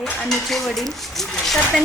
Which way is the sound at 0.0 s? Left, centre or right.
Centre.